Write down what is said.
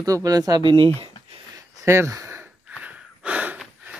Ito pala sabi ni Sir.